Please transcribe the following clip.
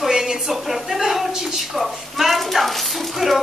To je něco pro tebe, holčičko. Mám tam cukro.